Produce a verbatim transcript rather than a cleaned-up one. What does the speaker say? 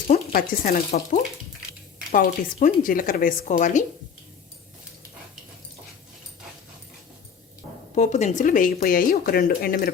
Spoon పచ్చిశనగపప్పు, పావు tea spoon జీలకర్ర వేసుకోవాలి. పోపు దినుసులు వేగిపోయాయి. ఒక రెండు ఎండుమిరప.